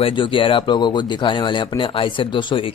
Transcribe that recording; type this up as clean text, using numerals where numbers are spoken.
जो कि यार आप लोगों को दिखाने वाले हैं अपने आइसर 200।